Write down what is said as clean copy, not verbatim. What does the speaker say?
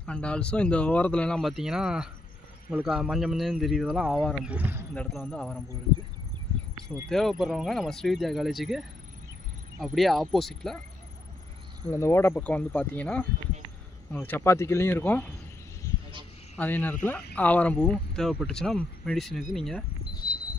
And also இந்த ஓரத்துலலாம் பார்த்தீங்கன்னா உங்களுக்கு மஞ்சள் மஞ்சள்னு தெரியுறதெல்லாம் ஆவாரம் பூ. இந்த இடத்துல வந்து ஆவாரம் பூ இருக்குது. ஸோ தேவைப்படுறவங்க நம்ம ஸ்ரீவித்யா காலேஜுக்கு அப்படியே ஆப்போசிட்டில் அந்த ஓடை பக்கம் வந்து பார்த்தீங்கன்னா உங்களுக்கு சப்பாத்திக்குள்ளேயும் இருக்கும். அதே நேரத்தில் ஆவாரம் பூவும் தேவைப்பட்டுச்சுன்னா மெடிசனுக்கு நீங்கள்.